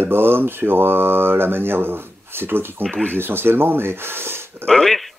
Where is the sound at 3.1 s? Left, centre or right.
Right.